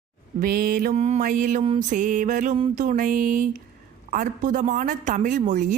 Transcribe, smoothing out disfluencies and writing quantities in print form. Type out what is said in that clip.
வேலும் மயிலும் சேவலும் துணை. அற்புதமான தமிழ் மொழியில்.